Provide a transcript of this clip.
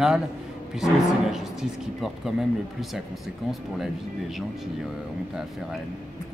Puisque c'est la justice qui porte quand même le plus à conséquence pour la vie des gens qui ont affaire à elle.